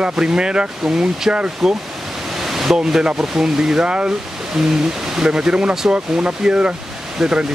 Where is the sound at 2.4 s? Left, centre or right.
Centre.